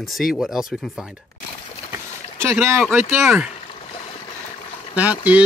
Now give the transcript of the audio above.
And see what else we can find. Check it out right there. That is.